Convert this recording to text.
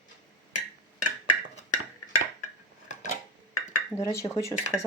До речі, хочу сказати,